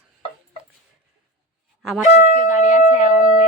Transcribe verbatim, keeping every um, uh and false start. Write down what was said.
আমার ছুটকিও দাঁড়িয়ে আছে। অন্যের।